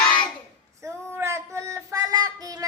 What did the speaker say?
সূরাতুল ফালাক।